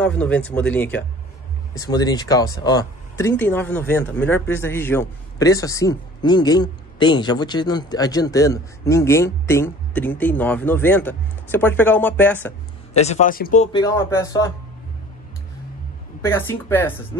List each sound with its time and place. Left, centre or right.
0.0 s speech: centre
12.9 s speech: left
16.2 s speech: centre